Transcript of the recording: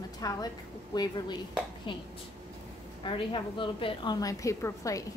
Metallic Waverly paint. I already have a little bit on my paper plate.